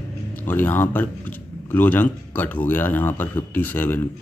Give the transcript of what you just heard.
और यहाँ पर क्लोज अंक कट हो गया, यहाँ पर 57।